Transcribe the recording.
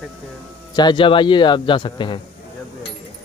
चाहे जब आइए आप जा सकते हैं।